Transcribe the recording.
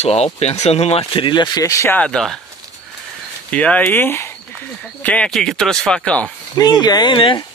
Pessoal, pensa numa trilha fechada, ó. E aí, quem aqui que trouxe facão? Ninguém, né?